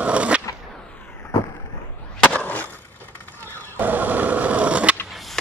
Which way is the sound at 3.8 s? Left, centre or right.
Right.